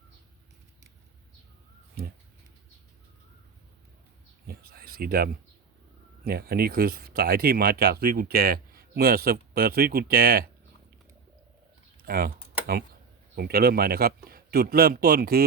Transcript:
เนี่ยสายสีดำ เนี่ยอันนี้คือสายที่มาจากสวิตช์กุญแจ เมื่อเปิดสวิตช์กุญแจ ผมจะเริ่มใหม่นะครับ จุดเริ่มต้นคือ